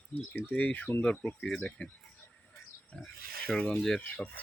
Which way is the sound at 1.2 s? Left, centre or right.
Centre.